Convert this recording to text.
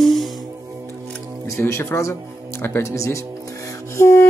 И следующая фраза, опять здесь.